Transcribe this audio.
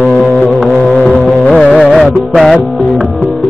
Pati.